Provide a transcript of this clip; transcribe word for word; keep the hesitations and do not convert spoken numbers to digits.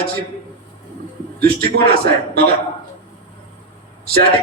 दृष्टिकोन असा आहे बघा. शादी.